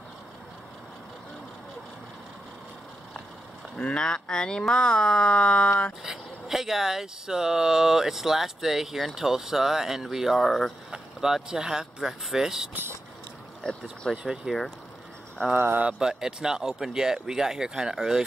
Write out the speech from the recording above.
Not anymore. Hey guys, so it's the last day here in Tulsa and we are about to have breakfast at this place right here. But it's not opened yet. We got here kind of early.